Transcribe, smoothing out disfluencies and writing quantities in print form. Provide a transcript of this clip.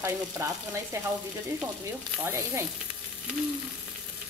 Aí no prato, pra encerrar o vídeo ali junto, viu? Olha aí, gente.